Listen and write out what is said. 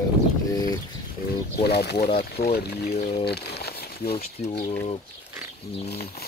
Rude, colaboratori, eu știu.